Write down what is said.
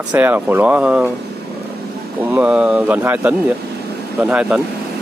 Xe là của nó cũng gần 2 tấn vậy, gần 2 tấn.